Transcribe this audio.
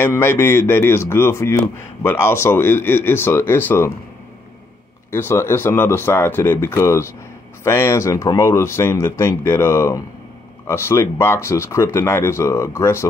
And maybe that is good for you, but also it's another side to that, because fans and promoters seem to think that a slick boxer's kryptonite is an aggressive.